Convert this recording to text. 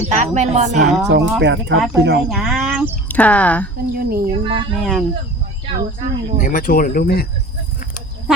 ตัดแม่นบ่แม่ 328ครับพี่น้อง ค่ะ เพิ่นอยู่นี่แม่นบ่ แม่น ไหนมาโชว์หน่อยดูแม่